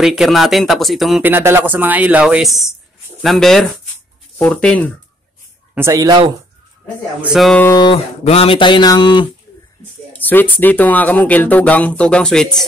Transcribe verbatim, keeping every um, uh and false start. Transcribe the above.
Breaker natin. Tapos itong pinadala ko sa mga ilaw is number fourteen. Ang sa ilaw. So, gumamit tayo ng switch dito mga kamungkil, tugang, tugang switch.